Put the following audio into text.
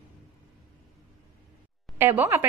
এবং আপনার।